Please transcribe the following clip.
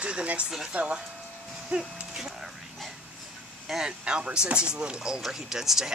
Do the next little fella. All right. And Albert, since he's a little older, he tends to have.